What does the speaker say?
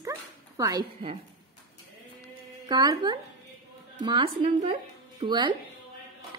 5 है। Carbon mass number 12।